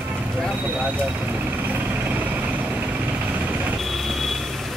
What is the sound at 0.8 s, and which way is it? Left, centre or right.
Vehicle, right.